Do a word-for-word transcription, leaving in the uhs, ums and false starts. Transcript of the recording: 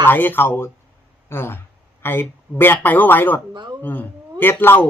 ไหลเขา เออ ให้แบกไปว่าไหวรถ เบ้า อืมเฮ็ดเหล้า